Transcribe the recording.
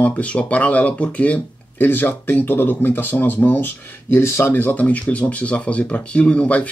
Uma pessoa paralela, porque eles já têm toda a documentação nas mãos e eles sabem exatamente o que eles vão precisar fazer para aquilo e não vai